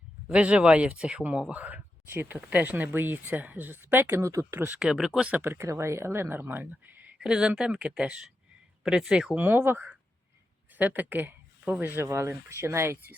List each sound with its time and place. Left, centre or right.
0.3 s speech: centre
4.1 s speech: right
4.8 s speech: centre
5.3 s speech: right
7.2 s speech: centre
9.4 s speech: right